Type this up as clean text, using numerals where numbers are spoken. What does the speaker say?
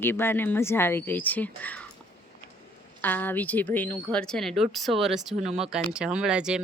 ગીબાને મજા આવી ગઈ છે. આ વિજયભાઈનું ઘર છે ને, 150 વર્ષ જૂનું મકાન છે. હમણાં જેમ.